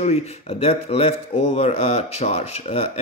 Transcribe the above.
that leftover charge.